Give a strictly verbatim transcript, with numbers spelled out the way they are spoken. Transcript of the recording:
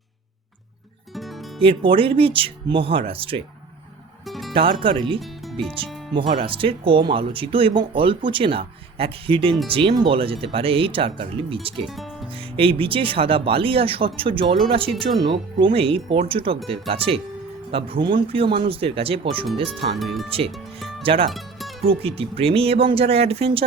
এর পরের বিচ মহারাষ্ট্রে, টারকারলি বিচ। মহারাষ্ট্রের কম আলোচিত এবং অল্প চেনা এক হিডেন জেম বলা যেতে পারে এই টারকারলি বিচকে। এই বিচে সাদা বালি আর স্বচ্ছ জলরাশির জন্য ক্রমেই পর্যটকদের কাছে বা ভ্রমণপ্রিয় মানুষদের কাছে পছন্দের স্থান হয়ে উঠছে, যারা প্রকৃতি প্রেমী এবং যারা অ্যাডভেঞ্চার।